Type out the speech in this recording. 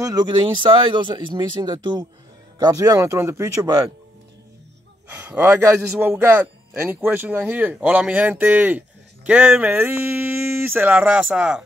Look at the inside, it's missing the two caps here. I'm gonna throw in the picture, but all right, guys, this is what we got. Any questions on here? Hola, mi gente. ¿Qué me dice la raza?